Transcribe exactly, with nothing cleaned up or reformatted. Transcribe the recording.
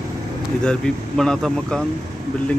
इधर भी बना था मकान, बिल्डिंग।